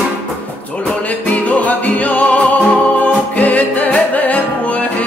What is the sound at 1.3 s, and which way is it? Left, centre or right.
Music, left.